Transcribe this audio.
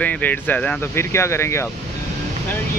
Rate ज़्यादा हैं तो फिर क्या करेंगे आप? सर।